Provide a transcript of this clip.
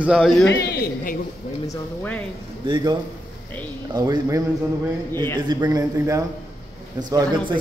How are you? Hey, Waymond's on the way. There you go. Hey. Waymond's on the way? Yeah. Is he bringing anything down? That's well, good to